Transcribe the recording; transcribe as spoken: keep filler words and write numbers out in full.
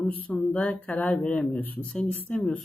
Konusunda karar veremiyorsun. Sen istemiyorsun.